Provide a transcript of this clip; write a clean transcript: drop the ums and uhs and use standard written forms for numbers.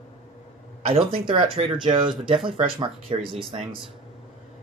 I don't think they're at Trader Joe's, but definitely Fresh Market carries these things.